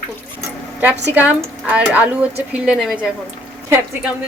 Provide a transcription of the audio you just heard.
Capsicum আর আলু হচ্ছে ফিল্ডে নেমেছে এখন। ক্যাপসিকাম।